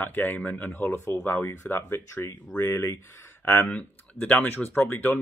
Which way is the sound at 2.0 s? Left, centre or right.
Left.